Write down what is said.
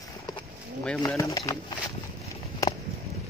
Mấy hôm nữa nó mới chín.